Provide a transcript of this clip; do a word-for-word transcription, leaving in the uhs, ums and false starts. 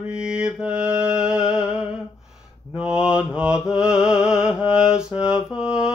There. None other has ever.